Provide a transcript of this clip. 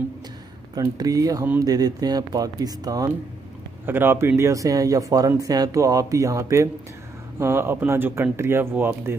Country हम दे देते हैं पाकिस्तान। अगर आप इंडिया से हैं या फ़ॉरेन से हैं तो आप यहाँ पे अपना जो कंट्री है वो आप दे।